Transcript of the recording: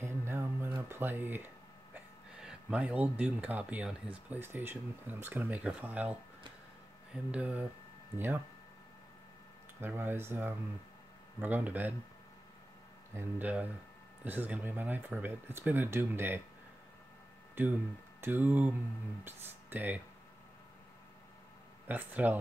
And now I'm gonna play my old Doom copy on his PlayStation, and I'm just gonna make a file. And, yeah. Otherwise, we're going to bed. And, this is gonna be my night for a bit. It's been a Doom day. Doomsday. That's all.